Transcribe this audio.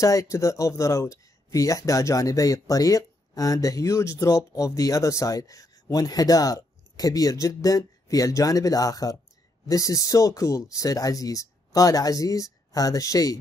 Side of the road، في إحدى جانبي الطريق، and a huge drop of the other side، وانحدار كبير جدا في الجانب الآخر. "This is so cool," said عزيز. قال عزيز: هذا الشيء.